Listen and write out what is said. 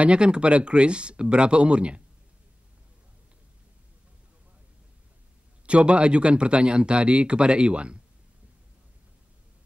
Tanyakan kepada Chris berapa umurnya. Coba ajukan pertanyaan tadi kepada Iwan.